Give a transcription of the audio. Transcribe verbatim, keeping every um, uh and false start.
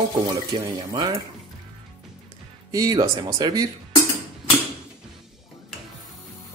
Como lo quieran llamar. Y lo hacemos hervir.